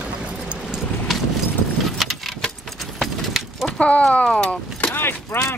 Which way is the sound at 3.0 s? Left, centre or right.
Centre.